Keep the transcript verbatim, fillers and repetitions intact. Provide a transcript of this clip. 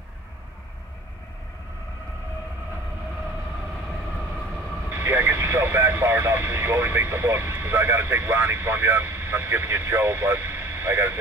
Yeah, get yourself back far enough so you only make the hook, because I got to take Ronnie from you. I'm giving you Joe, but I got to take.